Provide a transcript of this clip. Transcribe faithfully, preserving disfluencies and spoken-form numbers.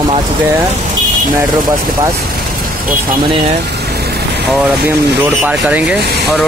हम आ चुके हैं मेट्रो बस के पास, वो सामने है और अभी हम रोड पार करेंगे और।